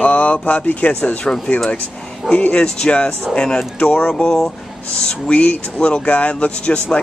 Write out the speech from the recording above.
Oh, puppy kisses from Felix. He is just an adorable, sweet little guy. Looks just like